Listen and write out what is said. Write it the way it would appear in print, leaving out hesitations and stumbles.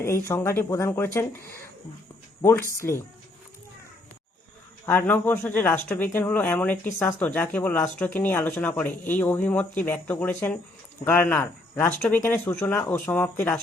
এই সংজ্ঞাটি প্রদান করেছেন বোল্টসলি। 8 নম্বর প্রশ্ন হচ্ছে, রাষ্ট্রবিজ্ঞান হলো এমন একটি শাস্ত্র যা কেবল রাষ্ট্রকে নিয়ে আলোচনা করে। এই অভিমতটি ব্যক্ত করেছেন গার্নার। রাষ্ট্রবিজ্ঞানের সূচনা ও সমাপ্তি।